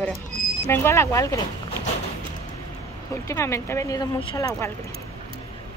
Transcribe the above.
Vengo a la Walgreens. Últimamente he venido mucho a la Walgreens.